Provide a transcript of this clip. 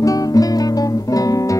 (no speech)